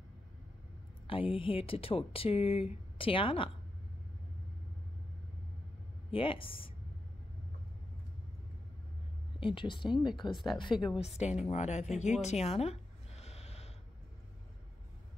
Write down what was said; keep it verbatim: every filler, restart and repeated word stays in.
Are you here to talk to Tiana? Yes. Interesting, because that figure was standing right over you, It was. Tiana.